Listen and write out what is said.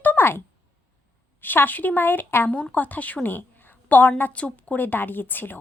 তোমায়? শাশুড়ি মায়ের এমন কথা শুনে পর্ণা চুপ করে দাঁড়িয়েছিল।